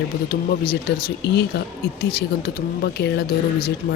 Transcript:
ಹೇಳ್ಬೋದು. ತುಂಬ ವಿಸಿಟರ್ಸು ಈಗ ಇತ್ತೀಚೆಗಂತೂ ತುಂಬ ಕೇರಳದವರು ವಿಸಿಟ್.